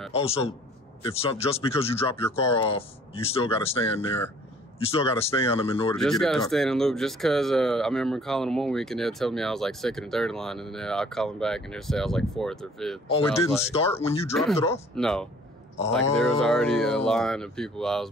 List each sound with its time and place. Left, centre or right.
0.1 s speech: left
5.9 s speech: centre
13.1 s speech: centre
13.7 s speech: left
14.3 s speech: centre